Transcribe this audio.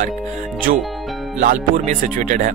जो लालपुर में सिचुएटेड है।